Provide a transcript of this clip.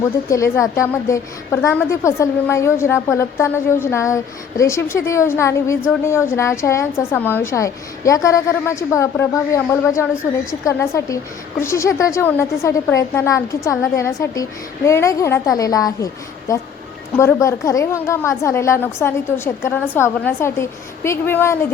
संबोधित केले जात. त्यामध्ये प्रधानमंत्री फसल विमा योजना, फलप्तान योजना, रेशीम शेती योजना आणि वीज जोडणी योजना अशा यांचा समावेश आहे. या कार्यक्रमाची प्रभावी अंमलबजावणी सुनिश्चित करण्यासाठी, कृषी क्षेत्राच्या उन्नतीसाठी प्रयत्नांना आणखी चालना देण्यासाठी निर्णय घेण्यात आलेला आहे. त्याचबरोबर खरीप हंगामात झालेल्या नुकसानीतून शेतकऱ्यांना सावरण्यासाठी पीक विमा निधी.